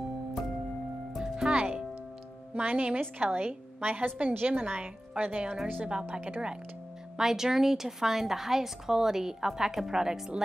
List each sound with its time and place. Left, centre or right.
1.1 s music: centre
2.5 s a woman's voice: right
7.2 s a woman's voice: centre